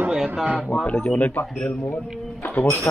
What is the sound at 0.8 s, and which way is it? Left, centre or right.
Speech, left.